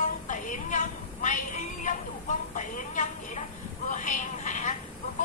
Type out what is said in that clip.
Con tiện nhân, mày y giống như một con tiện nhân vậy đó, vừa hèn hạ vừa.